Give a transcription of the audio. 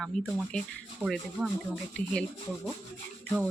আমি তোমাকে করে দেবো, আমি তোমাকে একটু হেল্প করব। তো।